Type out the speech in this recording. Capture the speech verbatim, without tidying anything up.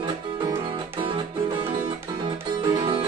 (no speech)